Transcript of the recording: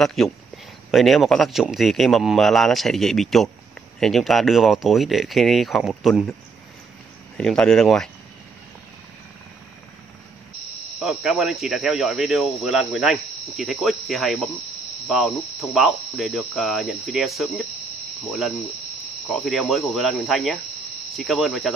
Tác dụng. Vậy nếu mà có tác dụng thì cái mầm lan nó sẽ dễ bị chột, thì chúng ta đưa vào tối để khi khoảng một tuần thì chúng ta đưa ra ngoài. Cảm ơn anh chị đã theo dõi video của Vườn Lan Nguyễn Thanh. Anh chị thấy có ích thì hãy bấm vào nút thông báo để được nhận video sớm nhất mỗi lần có video mới của Vườn Lan Nguyễn Thanh nhé. Xin cảm ơn và chào.